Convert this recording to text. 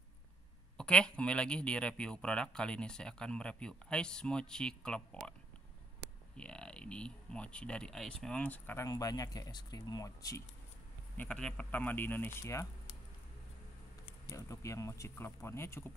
Oke, kembali lagi di review produk. Kali ini saya akan mereview Ice Mochi Klepon. Ya, ini mochi dari Ice. Memang sekarang banyak ya es krim mochi. Ini katanya pertama di Indonesia. Ya, untuk yang mochi kleponnya cukup.